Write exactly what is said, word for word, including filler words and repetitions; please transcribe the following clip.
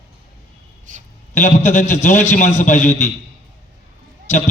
त्याला फक्त त्यांच्या जवळची माणसं पाहिजे होती.